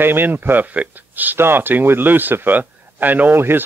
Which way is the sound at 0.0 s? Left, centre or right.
Right.